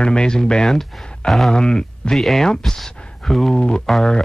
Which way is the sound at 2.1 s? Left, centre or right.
Centre.